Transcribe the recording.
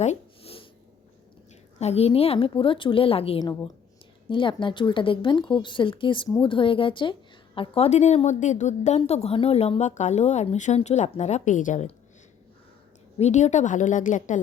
লাগিয়ে নিয়ে আমি পুরো চুলে লাগিয়ে নেবো। নিলে আপনার চুলটা দেখবেন খুব সিল্কি স্মুথ হয়ে গেছে, আর কদিনের মধ্যে দুর্দান্ত ঘন লম্বা কালো আর ভীষণ চুল আপনারা পেয়ে যাবেন। ভিডিওটা ভালো লাগলে একটা